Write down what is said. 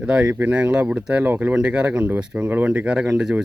ഇതായി. പിന്നെ ഞങ്ങൾ അവിടുത്തെ ലോക്കൽ വണ്ടിക്കാരെ കണ്ടു, വെസ്റ്റ് ബംഗാൾ വണ്ടിക്കാരെ കണ്ട് ചോദിച്ചു.